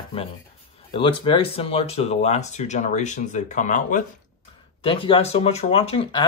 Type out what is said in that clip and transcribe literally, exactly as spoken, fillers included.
Mini. It looks very similar to the last two generations they've come out with. Thank you guys so much for watching.